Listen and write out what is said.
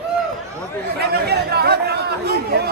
One thing about him, I see him.